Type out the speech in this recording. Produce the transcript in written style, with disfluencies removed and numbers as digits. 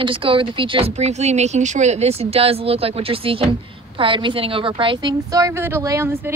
And just go over the features briefly, making sure that this does look like what you're seeking prior to me sending over pricing. Sorry for the delay on this video.